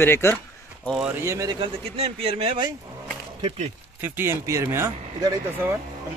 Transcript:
Breaker. और ये मेरे ख्याल से कितने एम्पियर में है भाई? 50 एम्पियर में। हाँ, इधर ही तो सवाल।